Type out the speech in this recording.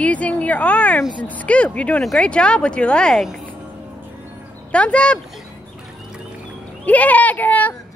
Using your arms and scoop. You're doing a great job with your legs. Thumbs up. Yeah, girl.